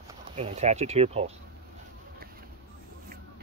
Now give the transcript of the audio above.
And attach it to your post.